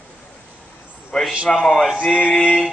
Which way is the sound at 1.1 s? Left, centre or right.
Centre.